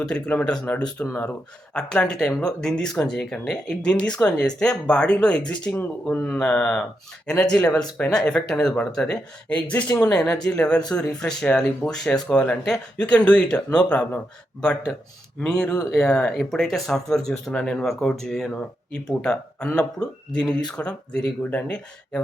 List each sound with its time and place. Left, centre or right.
0.0 s speech: centre
5.7 s speech: left
6.2 s speech: centre